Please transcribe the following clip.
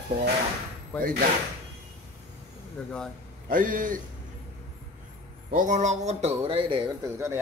Quay ấy dạ. Được rồi. Ấy có con lo có con tử đây, để con tử cho đẹp.